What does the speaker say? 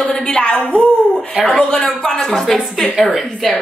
We're gonna be like, woo! Eric. And we're gonna run across the Basically Eric. He's Eric.